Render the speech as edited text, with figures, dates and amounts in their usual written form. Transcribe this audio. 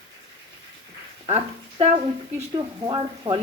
আত্মা উৎকৃষ্ট হওয়ার ফলে।